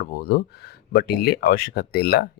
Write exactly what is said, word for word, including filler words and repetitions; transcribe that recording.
ಮಾಡ್ಬೋದು, ಬಟ್ ಇಲ್ಲಿ ಅವಶ್ಯಕತೆ ಇಲ್ಲ.